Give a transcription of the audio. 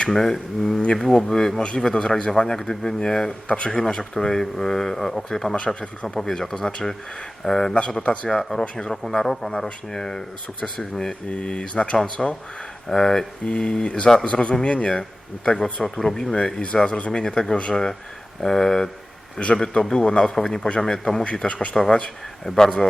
Nie byłoby możliwe do zrealizowania, gdyby nie ta przychylność, o której pan marszałek przed chwilką powiedział. To znaczy nasza dotacja rośnie z roku na rok, ona rośnie sukcesywnie i znacząco i za zrozumienie tego, co tu robimy, i za zrozumienie tego, że żeby to było na odpowiednim poziomie, to musi też kosztować. Bardzo